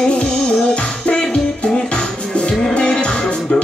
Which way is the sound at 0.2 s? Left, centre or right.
Left.